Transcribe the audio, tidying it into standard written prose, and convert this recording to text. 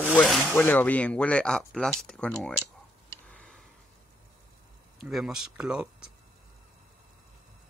Bueno, huele bien, huele a plástico nuevo. Vemos Cloud.